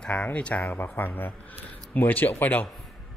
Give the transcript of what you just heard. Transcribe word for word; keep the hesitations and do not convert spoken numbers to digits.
Tháng thì trả vào khoảng mười triệu quay đầu.